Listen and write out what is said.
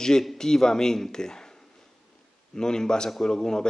oggettivamente, non in base a quello che uno